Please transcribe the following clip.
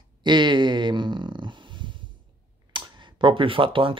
E proprio il fatto anche